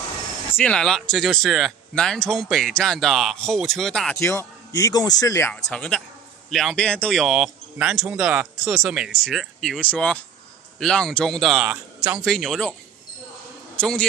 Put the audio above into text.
进来了，这就是南充北站的候车大厅，一共是2层的，两边都有南充的特色美食，比如说阆中的张飞牛肉，中间。